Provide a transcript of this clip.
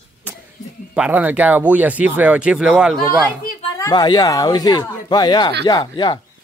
Parranda el que haga bulla, cifre o chifle o algo, va. Va, ya, hoy sí. Va, ya, ya, ya.